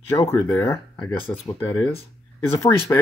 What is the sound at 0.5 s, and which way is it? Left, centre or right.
Speech, centre.